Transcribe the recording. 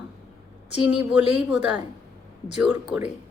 চিনি বলেই বোধহয় জোর করে।